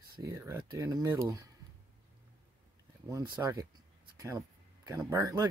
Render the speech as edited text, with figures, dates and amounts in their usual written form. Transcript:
See it right there in the middle. That one socket. It's kind of burnt looking.